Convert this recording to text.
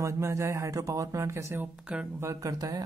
समझ में आ जाए hydro power plant कैसे वर्क करता है।